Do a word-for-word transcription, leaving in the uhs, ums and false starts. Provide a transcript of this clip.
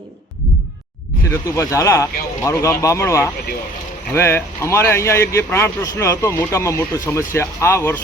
શ્રી રતુભા ઝાલા, મારું ગામ બામણવા. હવે અમારે અહીંયા એક જે પ્રાણ પ્રશ્ન હતો, મોટામાં મોટો સમસ્યા આ વર્ષ.